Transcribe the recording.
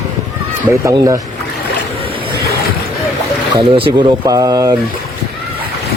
Baitang na. Lalo na siguro pag